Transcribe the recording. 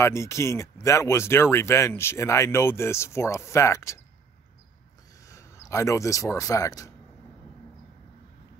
Rodney King. That was their revenge, and I know this for a fact. I know this for a fact.